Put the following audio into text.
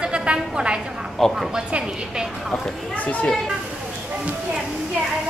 这个单过来就好。 OK。我欠你一杯。 OK，谢谢。